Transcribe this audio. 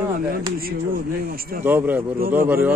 Andrić je vod, nema šta. Dobra je borba, dobar je.